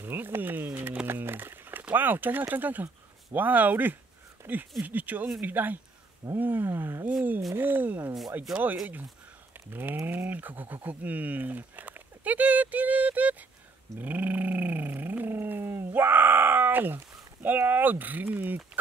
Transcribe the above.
វ៉ាវចាញ់ចាញ់ចាញ់វ៉ាវឌីឌីឌីជើងឌីដៃអូអូអូអាយយទីទីទីទីវ៉ាវមក។